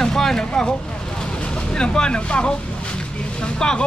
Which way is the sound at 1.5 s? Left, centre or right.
Centre.